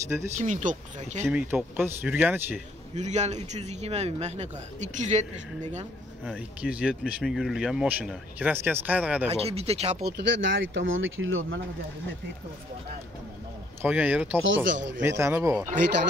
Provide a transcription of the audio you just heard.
Dedingiz? 2009 aka. 2009 yurganichi? Yurgani 320 ming, mana shunaqa. 270 ming degan. Ha, 270 ming yurilgan mashina. Kraskasi qayerda bor? Aka, bitta kapotida nari tomonda крыло, mana bu joyda пятно si bor, nari tomonda. Qolgan yeri top-toza. Toza. Metani bor. Metani.